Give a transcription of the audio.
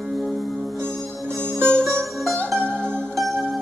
(no speech)